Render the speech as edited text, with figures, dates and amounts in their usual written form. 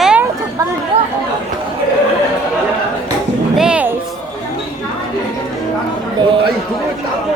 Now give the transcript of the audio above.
잠깐만요. 네. 네. 아니 그걸.